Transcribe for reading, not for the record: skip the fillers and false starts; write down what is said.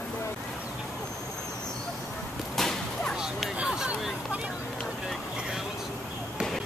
Nice swing, nice swing. Okay, keep balance.